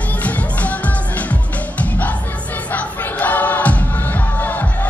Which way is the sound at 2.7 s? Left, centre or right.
Centre.